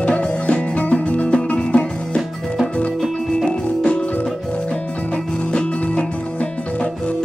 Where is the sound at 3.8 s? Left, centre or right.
Centre.